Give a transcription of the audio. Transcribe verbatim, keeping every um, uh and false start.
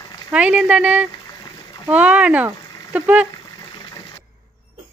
വായിലെന്താണ്? ഓ ആണോ? തുപ്പ്.